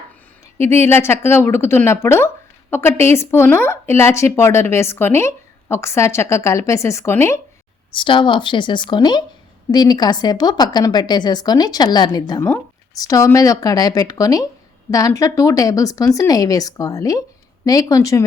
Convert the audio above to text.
ఇది ఇలా చక్కగా ఉడుకుతున్నప్పుడు ఒక టీ స్పూను ఇలాచీ పౌడర్ వేసుకొని ఒకసారి చక్కగా కలిపేసేసుకొని స్టవ్ ఆఫ్ చేసేసుకొని దీన్ని కాసేపు పక్కన పెట్టేసేసుకొని చల్లారనిద్దాము. స్టవ్ మీద ఒక కడాయి పెట్టుకొని దాంట్లో 2 టేబుల్ స్పూన్స్ నెయ్యి వేసుకోవాలి. నెయ్యి కొంచెం